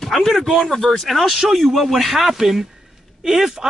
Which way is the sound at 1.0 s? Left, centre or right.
Centre.